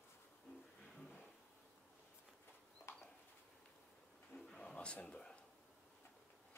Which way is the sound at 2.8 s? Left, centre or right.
Left.